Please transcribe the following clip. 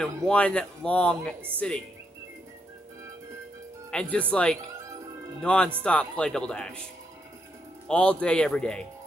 In one long sitting. And just, like, non-stop play Double Dash. All day, every day.